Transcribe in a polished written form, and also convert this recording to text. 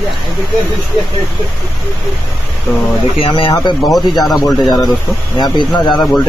तो देखिए हमें यहाँ पे बहुत ही ज़्यादा वोल्टेज आ रहा है दोस्तों, यहाँ पे इतना ज़्यादा वोल्टेज।